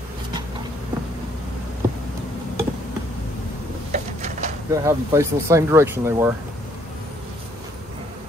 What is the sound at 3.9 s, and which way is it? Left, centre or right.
Bird, right.